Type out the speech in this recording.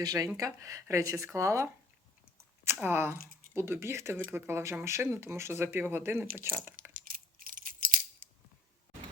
Свіженька, речі склала. Буду бігти, викликала вже машину, тому що за півгодини початок.